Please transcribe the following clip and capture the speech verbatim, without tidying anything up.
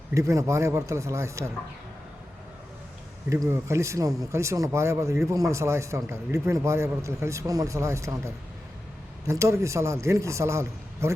విడిపోయిన భార్యాభర్తలు సలహా ఇస్తారు. విడిపో కలిసిన కలిసి ఉన్న భార్యాభర్తలు విడిపోమని సలహా ఇస్తూ ఉంటారు. విడిపోయిన భార్యాభర్తలు కలిసిపోమని సలహా ఇస్తూ ఉంటారు. ఎంతవరకు ఈ సలహాలు? దేనికి ఈ సలహాలు? ఎవరికి?